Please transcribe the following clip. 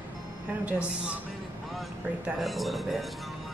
Kind of just break that up a little bit.